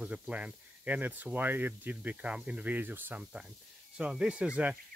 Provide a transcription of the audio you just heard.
The plant, and it's why it did become invasive sometimes. So this is a